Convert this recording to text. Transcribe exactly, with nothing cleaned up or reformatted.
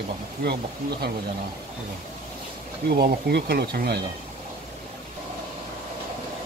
막 공격, 막 공격하는 거잖아. 이거. 이거 봐, 막 공격하려고 장난 아니다.